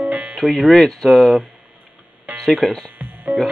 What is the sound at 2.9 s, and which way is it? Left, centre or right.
Music, right.